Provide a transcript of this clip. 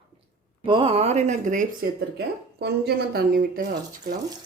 இப்போது ஆறின கிரேப்ஸ் சேர்த்துருக்கேன். கொஞ்சமாக தண்ணி விட்டு அரைச்சிக்கலாம்.